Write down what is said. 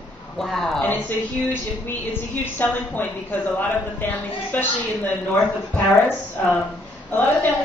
Wow. And it's a huge selling point because a lot of the families, especially in the north of Paris, a lot of families.